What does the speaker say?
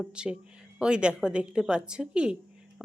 উঠছে। ওই দেখো, দেখতে পাচ্ছ কি?